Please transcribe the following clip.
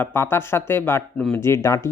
পাতার সাথে বা যে ডাঁটি।